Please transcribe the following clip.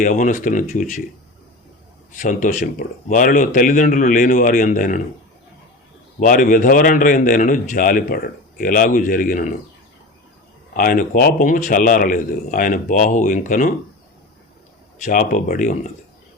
యవ్వనస్తులను చూచి సంతోషింపడు. వారిలో తల్లిదండ్రులు లేని వారి ఎందైనను వారి విధవరండ్ర ఎందైనను జాలిపడడు. ఎలాగూ జరిగినను ఆయన కోపము చల్లారలేదు, ఆయన బాహువు ఇంకను చాపబడి ఉన్నది.